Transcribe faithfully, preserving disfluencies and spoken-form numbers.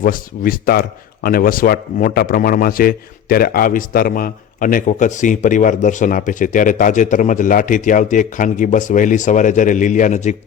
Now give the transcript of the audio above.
વિસ્તાર અને વસવાટ મોટા પ્રમાણમાં છે, ત્યારે આ વિસ્તારમાં અનેક વખત સિંહ પરિવાર દર્શન આપે છે. ત્યારે તાજેતરમાં જ લાઠીથી આવતી એક ખાનગી બસ વહેલી સવારે જ્યારે લીલિયા નજીક